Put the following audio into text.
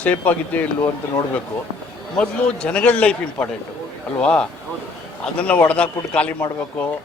Safe ಆಗಿದೆಯೋ ಇಲ್ವೋ ಅಂತ ನೋಡಬೇಕು. ಮೊದಲು ಜನಗಳ ಲೈಫ್ ಇಂಪಾರ್ಟೆಂಟು ಅಲ್ವಾ? ಅದನ್ನು ಹೊಡೆದಾಕ್ಬಿಟ್ಟು ಖಾಲಿ ಮಾಡಬೇಕು.